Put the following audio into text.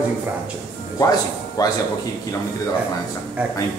In Francia. Quasi, quasi a pochi chilometri dalla Francia. Ecco.